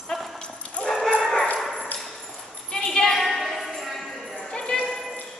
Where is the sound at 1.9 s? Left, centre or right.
Centre.